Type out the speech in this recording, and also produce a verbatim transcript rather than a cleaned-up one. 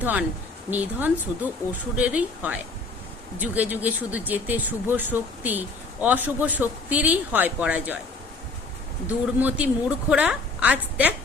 নিধন নিধন শুধু অসুরেরই হয়। যুগে যুগে শুধু যেতে শুভ শক্তি, অশুভ শক্তিরই হয় পরাজয়। দুর্মতি মূর্খরা আজ দেখ।